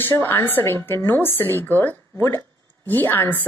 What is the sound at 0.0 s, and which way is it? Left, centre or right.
A woman's voice, left.